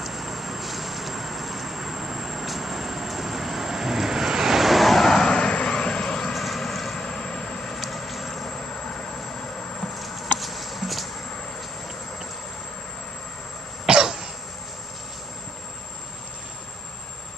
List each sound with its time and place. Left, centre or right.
0.0 s vehicle: centre
5.2 s vehicle: left
6.3 s vehicle: centre
7.0 s vehicle: left
7.9 s vehicle: centre
8.5 s vehicle: left
10.4 s a sound: centre
13.8 s cough: right